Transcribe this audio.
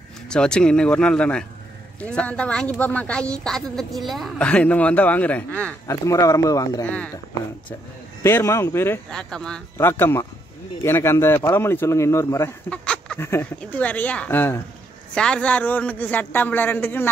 சரி வச்சுங்க, இன்னைக்கு ஒரு நாள் தானே. இன்னும் வந்தால் வாங்கி போம்மா, காய் காசு தட்டியில. இன்னும் வந்தால் வாங்குறேன், அடுத்த முறை வரும்போது வாங்குறேன். ஆ சரி. பேருமா உங்கள் பேர்? ராக்கம்மா. ராக்கம்மா. எனக்கு அந்த பழமொழி சொல்லுங்கள் இன்னொரு முறை. இது வரையா? ஆ. சார் சார் ஒன்றுக்கு சட்டாம்பளை ரெண்டுக்கு.